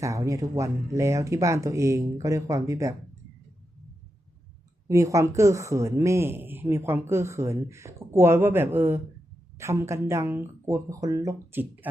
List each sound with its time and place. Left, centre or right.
0.0 s speech: centre
4.9 s speech: centre